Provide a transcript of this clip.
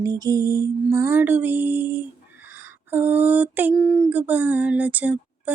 ಮಾಡುವೆ. ಓ ತೆಂಗು ಬಾಳ ಚಪ್ಪ.